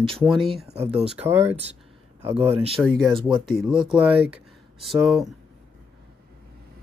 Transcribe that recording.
20 of those cards. I'll go ahead and show you guys what they look like. So.